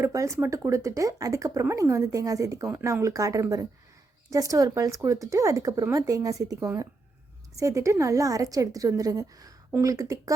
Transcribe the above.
ஒரு பல்ஸ் மட்டும் கொடுத்துட்டு அதுக்கப்புறமா நீங்கள் வந்து தேங்காய் சேர்த்திக்கோங்க. நான் உங்களுக்கு காட்டுறேன் பாருங்கள். ஜஸ்ட் ஒரு பல்ஸ் கொடுத்துட்டு அதுக்கப்புறமா தேங்காய் சேர்த்திக்கோங்க. சேர்த்துட்டு நல்லா அரைச்சி எடுத்துகிட்டு வந்துடுங்க. உங்களுக்கு திக்காக.